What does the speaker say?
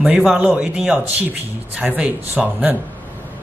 梅花肉一定要去皮才会爽嫩。